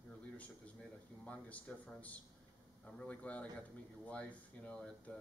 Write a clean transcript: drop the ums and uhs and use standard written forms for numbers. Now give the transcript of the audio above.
Your leadership has made a humongous difference. I'm really glad I got to meet your wife, you know, at